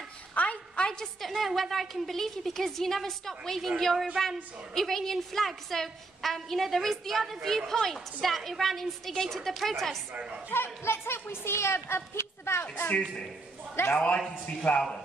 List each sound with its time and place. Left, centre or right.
0.3 s a sound: left
1.2 s a woman's voice: centre
10.5 s speech: left
13.9 s a man's voice: centre